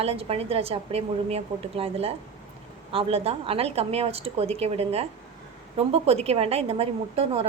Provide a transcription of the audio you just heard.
4-5 பனி திராட்சை அப்படியே முழுமையாக போட்டுக்கலாம் இதில். அவ்வளோதான். அனல் கம்மியாக வச்சுட்டு கொதிக்க விடுங்க. ரொம்ப கொதிக்க வேண்டாம். இந்த மாதிரி முட்டை நுர.